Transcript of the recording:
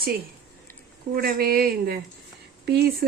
கூடவே இந்த பீஸு.